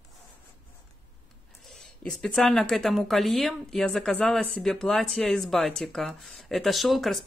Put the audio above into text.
И специально к этому колье я заказала себе платье из батика. Это шелк.